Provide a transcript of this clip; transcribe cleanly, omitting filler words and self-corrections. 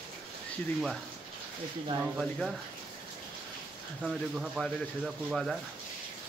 सिदिङवा गाउँपालिका, सानो गुफा पर्यटक क्षेत्र पूर्वाधार।